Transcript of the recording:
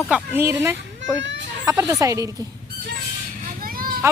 നോക്കാം, നീ ഇരുന്നേ പോയിട്ട് അപ്പുറത്തെ സൈഡിൽ ഇരിക്കും.